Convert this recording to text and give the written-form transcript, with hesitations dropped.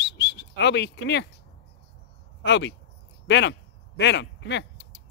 Obi, come here. Obi. Venom. Venom, come here.